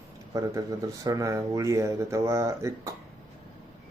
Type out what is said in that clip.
परत त्याच्यानंतर सण आहे, होळी आहे, तर तेव्हा एक.